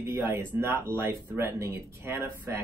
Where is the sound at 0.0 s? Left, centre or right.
Right.